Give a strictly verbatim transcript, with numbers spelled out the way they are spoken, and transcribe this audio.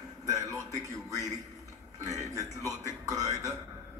De lon teki wiri. Nee. Je lon teki kruiden.